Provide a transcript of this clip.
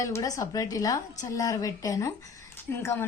కూడా సపరేట్ ఇలా చల్లారబెట్టాను. ఇంకా.